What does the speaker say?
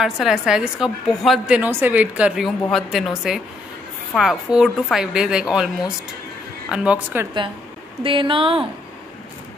Parcel ऐसा है जिसका बहुत दिनों से वेट कर रही हूँ, बहुत दिनों से, 4 to 5 days like almost. Unbox करते हैं, देना।